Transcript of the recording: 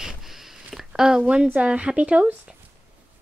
One's a Happy Toast.